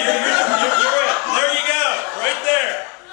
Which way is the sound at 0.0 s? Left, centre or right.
Centre.